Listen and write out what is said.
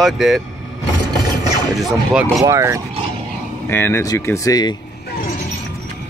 Plugged it. I just unplugged the wire, and as you can see,